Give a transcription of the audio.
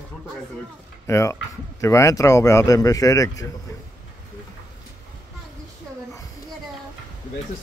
Ja, die Weintraube hat ihn beschädigt. Dankeschön. Hier.